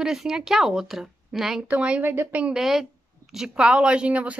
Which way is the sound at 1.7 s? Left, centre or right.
Right.